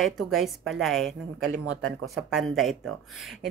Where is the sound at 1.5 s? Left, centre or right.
Right.